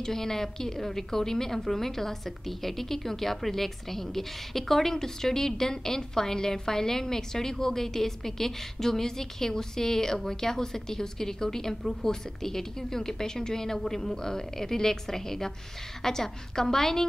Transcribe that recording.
जो है ना आपकी रिकवरी में इम्प्रूवमेंट ला सकती है, ठीक है, क्योंकि आप रिलैक्स रहेंगे। According to study done in Finland, Finland में एक स्टडी हो गई थी इसमें कि जो म्यूज़िक है उससे वो क्या हो सकती है, उसकी रिकवरी इम्प्रूव हो सकती है, ठीक है, क्योंकि पेशेंट जो है ना वो रिलैक्स रहेगा। अच्छा, कंबाइनिंग।